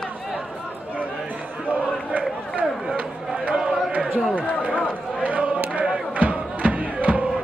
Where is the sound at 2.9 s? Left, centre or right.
Right.